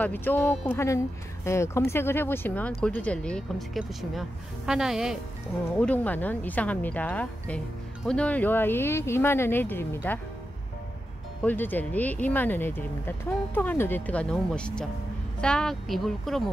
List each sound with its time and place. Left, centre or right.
0.0 s speech: centre
11.4 s speech: centre